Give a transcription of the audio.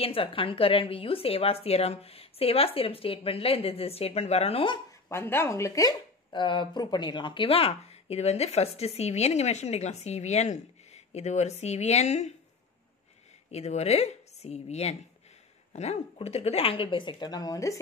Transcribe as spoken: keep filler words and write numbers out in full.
Are concurrent. We use Ceva's theorem. Ceva's theorem ஸ்டேட்மெண்ட்ல இந்த statement வரணும். வந்தால் உங்களுக்கு ப்ரூவ் பண்ணிடலாம், ஓகேவா? இது வந்து ஃபஸ்ட்டு சிவிஎன், இங்கே மென்ஷன் பண்ணிக்கலாம் சிவிஎன். இது ஒரு சிவிஎன், இது ஒரு சிவிஎன். ஆனால் கொடுத்துருக்குறது ஆங்கிள் பைசெக்டர். நம்ம வந்து.